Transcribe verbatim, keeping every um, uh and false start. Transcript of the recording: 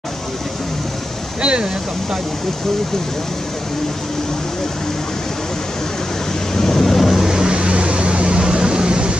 誒，咁大年紀。